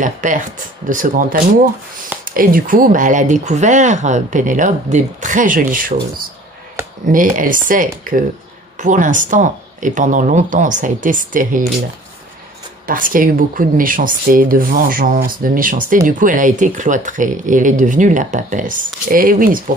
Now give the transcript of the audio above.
La perte de ce grand amour. Et du coup, elle a découvert, Pénélope, des très jolies choses. Mais elle sait que pour l'instant, et pendant longtemps, ça a été stérile. Parce qu'il y a eu beaucoup de méchanceté, de vengeance, de méchanceté. Du coup, elle a été cloîtrée et elle est devenue la papesse. Et oui, c'est pour